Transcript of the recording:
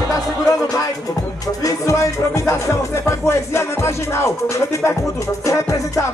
Tá segurando o mic. Isso é improvisação, você faz poesia, não é marginal. Eu te pergunto, você representa